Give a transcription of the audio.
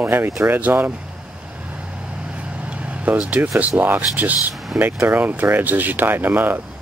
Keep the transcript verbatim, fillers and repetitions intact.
Don't have any threads on them. Those Dofus locks just make their own threads as you tighten them up.